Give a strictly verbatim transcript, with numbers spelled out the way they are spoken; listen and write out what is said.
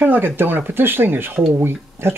Kind of like a donut, but this thing is whole wheat. That's